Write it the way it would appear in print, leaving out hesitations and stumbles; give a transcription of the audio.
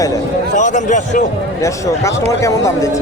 চাওয়া দাম 150। 150। কাস্টমার কেমন দাম দিচ্ছে?